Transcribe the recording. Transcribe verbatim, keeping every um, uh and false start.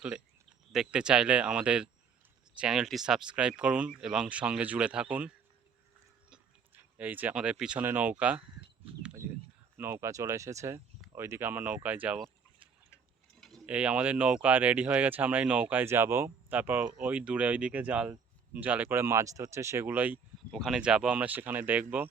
দেখতে চাইলে আমাদের চ্যানেলটি সাবস্ক্রাইব করুন এবং সঙ্গে জুড়ে থাকুন। এই যে আমাদের পিছনে নৌকা, নৌকা চলে এসেছে, ওইদিকে আমরা নৌকায় যাব। এই আমাদের নৌকা রেডি হয়ে গেছে, আমরা এই নৌকায় যাব। তারপর ওই দূরে ওইদিকে জাল, জালে করে মাছ ধরছে, সেগুলোই ওখানে যাব আমরা, সেখানে দেখব।